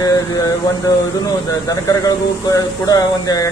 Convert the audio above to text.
ಒಂದು ಇದನ್ನು ದನಕರುಗಳಿಗೂ ಕೂಡ ಒಂದು.